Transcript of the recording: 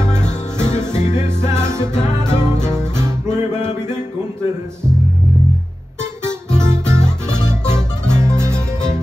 Si decides aceptarlo, nueva vida encontrarás.